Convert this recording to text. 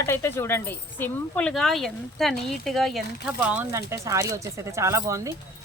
అయితే చూడండి, సింపుల్గా ఎంత నీట్గా ఎంత బాగుందంటే శారీ వచ్చేసి అయితే చాలా బాగుంది.